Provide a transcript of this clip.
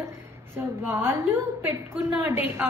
So వాళ్ళు పెట్టుకున్న day.